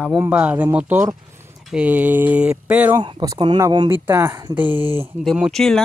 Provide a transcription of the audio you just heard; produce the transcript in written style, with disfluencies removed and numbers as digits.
Bomba de motor, pero pues con una bombita de mochila.